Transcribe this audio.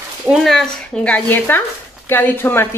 Unas galletas que ha dicho Martín.